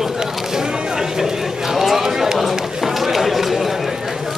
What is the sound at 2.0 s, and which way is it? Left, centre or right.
Run, centre.